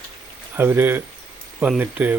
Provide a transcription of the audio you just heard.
അവർ വന്നിട്ട്.